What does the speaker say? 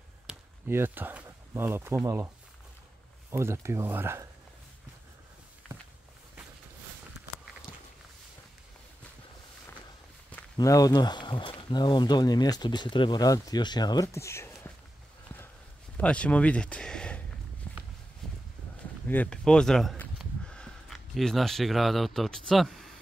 I eto, malo pomalo ode pivovara. Navodno, na ovom donjem mjestu bi se trebao raditi još jedan vrtić. Pa ćemo vidjeti. Lijepi pozdrav iz našeg grada Otočica.